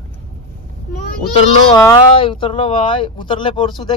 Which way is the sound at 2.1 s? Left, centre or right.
Left.